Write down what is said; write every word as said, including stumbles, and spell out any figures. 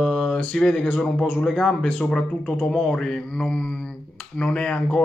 Eh, si vede che sono un po' sulle gambe, soprattutto Tomori non, non è ancora.